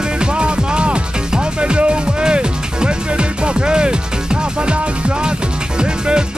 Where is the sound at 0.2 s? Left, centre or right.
Right.